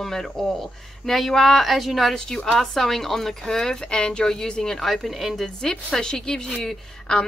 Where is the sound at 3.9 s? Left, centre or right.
Left.